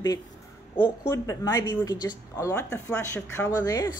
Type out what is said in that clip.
Bit awkward, but maybe we could just, I like the flash of colour there.